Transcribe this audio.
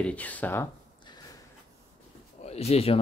Часа. Здесь у